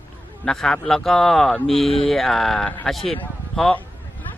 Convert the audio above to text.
นะครับ แล้วก็มีอาชีพเพาะ